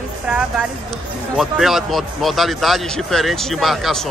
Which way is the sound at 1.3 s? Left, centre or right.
Centre.